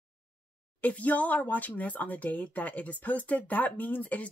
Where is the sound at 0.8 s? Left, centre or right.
Left.